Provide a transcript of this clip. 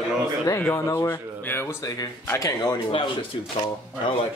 They ain't going nowhere. Yeah, we'll stay here. I can't go anywhere. It's just too tall. I don't like.